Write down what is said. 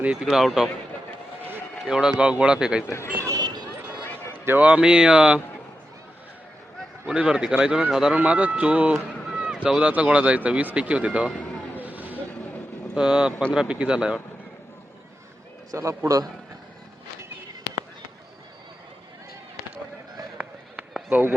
आणि तिकडं out of. एवढा गोळा फेकायचा आहे. जेव्हा आम्ही पोलीस भरती करायचो ना, साधारण माझा 14चा गोळा जायचा, 20 पैकी होते तेव्हा. आता 15 पैकी झाला आहे वाटतं. चला पुढं. भाऊ.